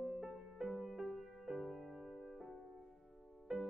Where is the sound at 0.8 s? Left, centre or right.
Centre.